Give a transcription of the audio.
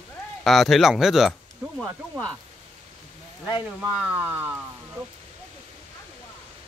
À, thấy lỏng hết rồi à? Chú mà. Lên rồi mà.